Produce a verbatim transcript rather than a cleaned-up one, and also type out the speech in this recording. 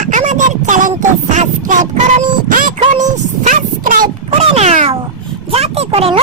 আমাদের চ্যানেলটি সাবস্ক্রাইব করোনি, এখনই সাবস্ক্রাইব করে নাও, যাতে করে।